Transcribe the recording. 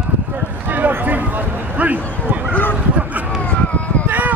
Ready.